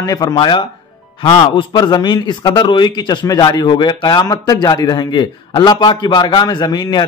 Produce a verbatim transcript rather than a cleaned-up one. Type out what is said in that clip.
ने फरमाया, हाँ, उस पर ज़मीन इस कदर रोई कि चश्मे जारी हो गए, क़यामत तक जारी रहेंगे। अल्लाह पाक की बारगाह में ज़मीन ने।